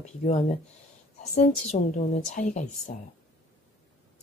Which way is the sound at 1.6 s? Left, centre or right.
Left.